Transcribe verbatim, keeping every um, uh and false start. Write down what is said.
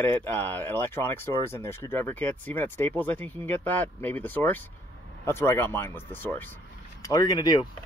It uh, at electronic stores and their screwdriver kits. Even at Staples, I think you can get that. Maybe The Source. That's where I got mine, was The Source. All you're gonna do